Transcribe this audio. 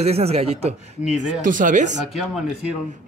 De esas, gallito? Ni idea. ¿Tú sabes? Aquí amanecieron.